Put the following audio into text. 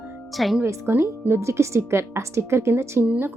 Chain వేసుకొని నుదుటికి sticker, ఆ sticker కింద చిన్న.